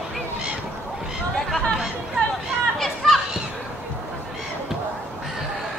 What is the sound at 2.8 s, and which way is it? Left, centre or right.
Children playing, centre.